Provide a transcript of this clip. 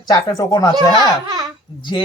চারটে টোকন আছে, হ্যাঁ, যে।